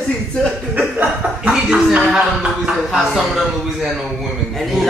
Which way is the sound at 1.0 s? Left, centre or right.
Centre.